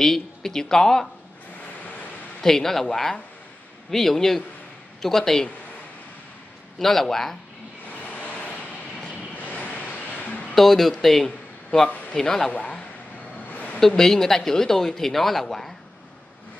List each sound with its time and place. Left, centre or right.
0.0 s speech: centre
2.4 s speech: centre
6.8 s speech: centre
8.0 s vehicle: left
9.1 s a sound: left
10.5 s speech: centre
11.2 s a sound: centre
12.2 s speech: centre
12.4 s speech: left
13.7 s speech: centre